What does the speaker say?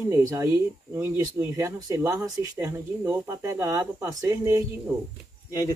Meses. Aí no início do inverno você lava a cisterna de novo para pegar água para 6 meses de novo. E ainda.